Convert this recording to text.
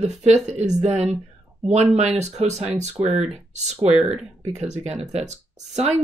The fifth is then 1 minus cosine squared squared, because again, if that's sine